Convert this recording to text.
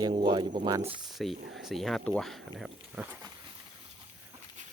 ลี้ยงวัวอยู่ประมาณ4-5 ตัวนะครับ